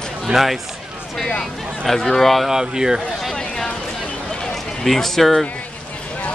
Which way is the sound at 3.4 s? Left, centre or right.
Centre.